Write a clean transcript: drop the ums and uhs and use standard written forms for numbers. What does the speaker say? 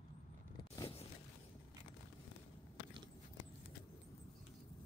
(no speech)